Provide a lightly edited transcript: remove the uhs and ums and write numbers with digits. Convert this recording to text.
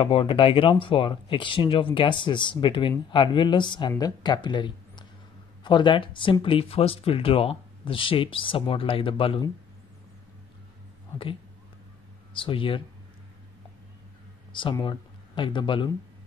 About the diagram for exchange of gases between alveolus and the capillary. For that, simply first we'll draw the shapes somewhat like the balloon. Okay, so here somewhat like the balloon.